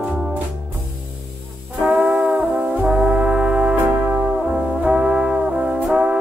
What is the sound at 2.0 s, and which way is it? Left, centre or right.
Music, centre.